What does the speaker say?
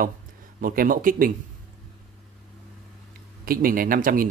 Một cái mẫu kích bình. Kích bình này 500.000.